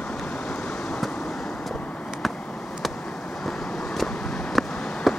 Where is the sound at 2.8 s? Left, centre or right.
Centre.